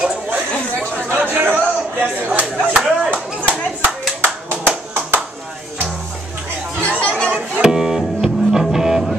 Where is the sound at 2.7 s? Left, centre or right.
Centre.